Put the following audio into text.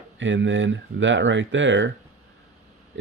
And then that right there